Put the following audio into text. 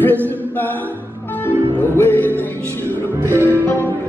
Imprisoned by the way things should have been.